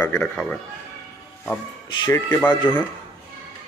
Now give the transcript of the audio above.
के रखा हुआ है। अब शेड के बाद जो है।